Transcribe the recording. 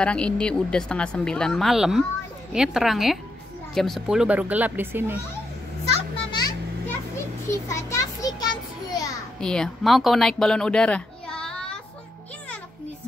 Sekarang ini udah 8.30 malam. Ya, terang ya. Jam 10 baru gelap di sini. Schaut, Mama, der fliegt tiefer, der fliegt ganz höher. Iya, mau kau naik balon udara? Ja, schon immer noch nicht.